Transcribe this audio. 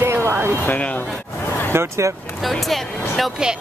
Day long. I know. No tip? No tip. No pit.